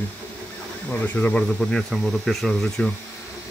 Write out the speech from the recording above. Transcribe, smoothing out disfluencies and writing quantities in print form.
Może się za bardzo podniecam, bo to pierwszy raz w życiu.